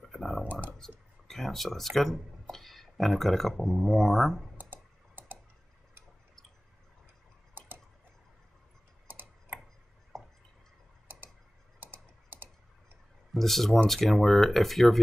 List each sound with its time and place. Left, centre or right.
0.0 s a sound: centre
0.4 s a sound: right
0.7 s speech: centre
4.6 s typing: right
7.5 s tick-tock: right
9.0 s tick-tock: right
11.8 s typing: right
13.3 s speech: centre